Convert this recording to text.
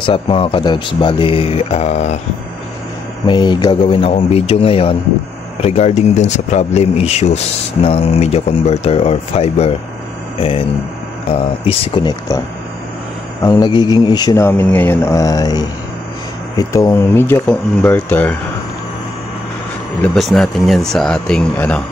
What's up, mga kadabs? Bali, may gagawin akong video ngayon regarding dun sa problem issues ng media converter or fiber and easy connector. Ang nagiging issue namin ngayon ay itong media converter. Ilabas natin yan sa ating ano.